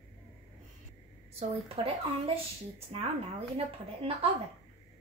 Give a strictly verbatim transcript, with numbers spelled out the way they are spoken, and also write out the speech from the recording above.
So we put it on the sheets now. Now we're gonna put it in the oven.